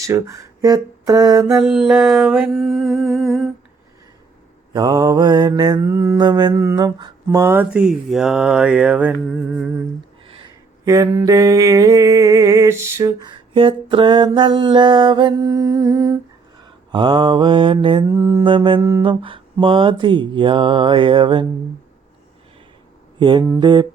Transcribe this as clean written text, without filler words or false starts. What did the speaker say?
എത്ര നല്ലവൻ, അവനെന്നുമെന്നും മതിയായവൻ. എന്റെ യേശു എത്ര നല്ലവൻ, അവനെന്നുമെന്നും മതിയായവൻ. എന്റെ.